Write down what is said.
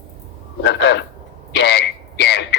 แล้วก็แจก